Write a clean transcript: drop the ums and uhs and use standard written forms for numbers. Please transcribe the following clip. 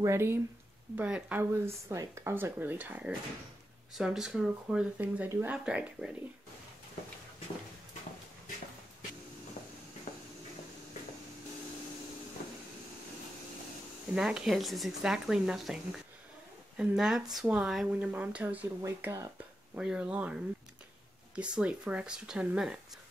Ready, but I was like really tired. So I'm just gonna record the things I do after I get ready. And that, kids, is exactly nothing. And that's why when your mom tells you to wake up or your alarm, you sleep for extra 10 minutes.